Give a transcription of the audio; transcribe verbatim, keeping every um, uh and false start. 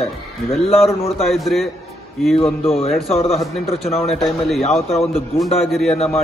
ನೀವೆಲ್ಲರೂ ನೋಡ್ತಾ ಇದ್ರಿ, ಈ ಒಂದು ಎರಡ್ ಸಾವಿರದ ಹದಿನೆಂಟರ ಚುನಾವಣೆ ಟೈಮಲ್ಲಿ ಯಾವ ತರ ಒಂದು ಗೂಂಡಾಗಿರಿಯನ್ನ ಮಾಡಿ.